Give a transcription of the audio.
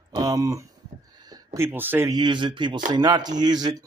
People say to use it, people say not to use it.